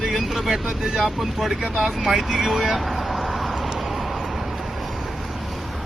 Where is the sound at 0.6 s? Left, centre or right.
Centre.